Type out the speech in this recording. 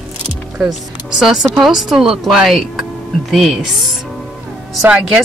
Cause so it's supposed to look like this. So I guess.